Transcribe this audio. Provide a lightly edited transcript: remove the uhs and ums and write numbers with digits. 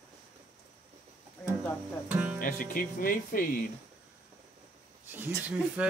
I got a Dr. Pepper. And she keeps me feed. She keeps me fed.